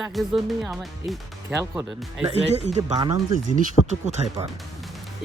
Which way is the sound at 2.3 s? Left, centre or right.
Right.